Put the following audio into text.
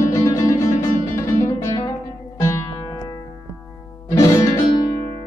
(no speech)